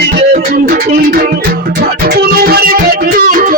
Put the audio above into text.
చేసుకుంటూ కడుపును వరి.